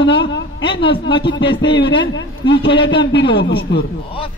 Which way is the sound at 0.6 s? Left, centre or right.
Left.